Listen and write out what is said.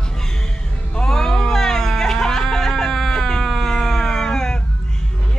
Oh my God.